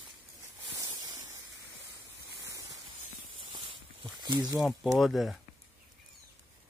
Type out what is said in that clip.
Eu fiz uma poda.